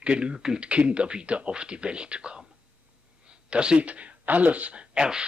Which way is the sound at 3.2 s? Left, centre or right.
Right.